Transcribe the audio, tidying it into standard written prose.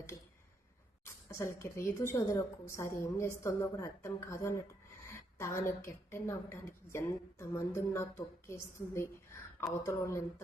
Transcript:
అసలుకి రీతు చౌదరి ఒక్కొక్కసారి ఏం చేస్తుందో కూడా అర్థం కాదు అన్నట్టు. తాను కెప్టెన్ అవ్వడానికి ఎంతమంది ఉన్నా తొక్కేస్తుంది, అవతల వాళ్ళని ఎంత.